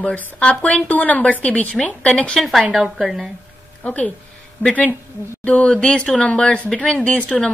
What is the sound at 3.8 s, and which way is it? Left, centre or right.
Speech, left.